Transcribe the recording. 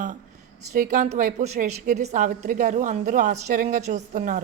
శ్రీకాంత్ వైపు శేషగిరి, సావిత్రిగారు అందరూ ఆశ్చర్యంగా చూస్తున్నారు.